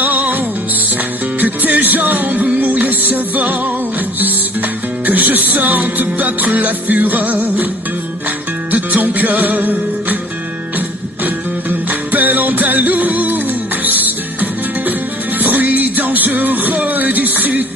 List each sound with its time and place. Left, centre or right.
0.0 s music: right
8.7 s music: right
11.9 s music: right